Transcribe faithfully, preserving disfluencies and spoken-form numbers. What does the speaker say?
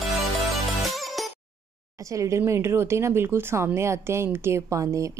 अच्छा, लिडल में इंटर होते ही ना बिल्कुल सामने आते हैं इनके पाने।